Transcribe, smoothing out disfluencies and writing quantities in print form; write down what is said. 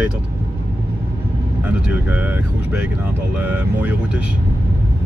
En natuurlijk Groesbeek een aantal mooie routes.